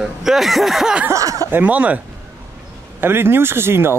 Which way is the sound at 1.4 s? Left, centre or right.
Right.